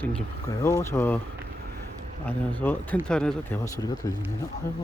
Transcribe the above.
당겨볼까요? 저 안에서, 텐트 안에서 대화 소리가 들리네요. 아이고.